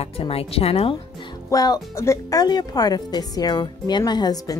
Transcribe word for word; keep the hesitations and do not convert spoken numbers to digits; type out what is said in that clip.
Back to my channel. Well, the earlier part of this year, me and my husband